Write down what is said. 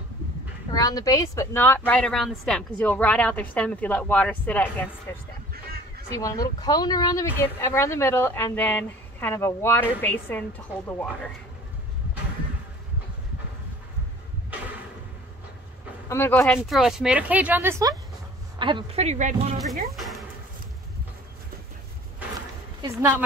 Around the base, but not right around the stem, because you'll rot out their stem if you let water sit against their stem. So you want a little cone around the middle, and then kind of a water basin to hold the water. I'm going to go ahead and throw a tomato cage on this one. I have a pretty red one over here. It's not my